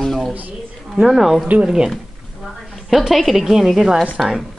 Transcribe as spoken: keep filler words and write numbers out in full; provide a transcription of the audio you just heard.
No, no, do it again. He'll take it again. He did last time.